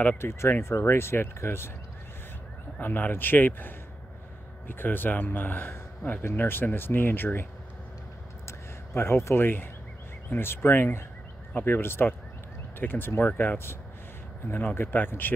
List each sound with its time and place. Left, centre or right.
0.2 s speech: left
2.8 s speech: left
8.5 s speech: left